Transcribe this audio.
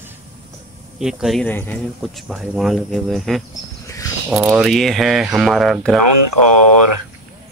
ये कर ही रहे हैं, कुछ भाई वहाँ लगे हुए हैं। और ये है हमारा ग्राउंड और।